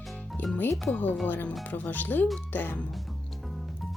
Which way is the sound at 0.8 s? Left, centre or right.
Left.